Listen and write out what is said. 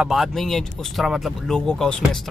आबाद नहीं है उस तरह, मतलब लोगों का उसमें इस तरह।